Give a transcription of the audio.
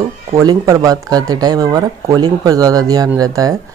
Calling पर बात करते टाइम हमारा कॉलिंग पर ज़्यादा ध्यान रहता है।